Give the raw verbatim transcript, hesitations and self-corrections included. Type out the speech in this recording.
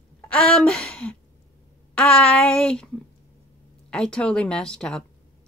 Um, I, I totally messed up.